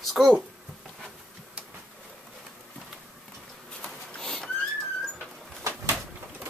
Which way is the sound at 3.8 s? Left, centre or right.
Centre.